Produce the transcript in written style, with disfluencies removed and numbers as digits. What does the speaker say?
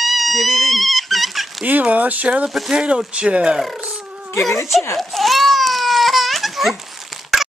Give me the Eva, share the potato chips. Give me the chips.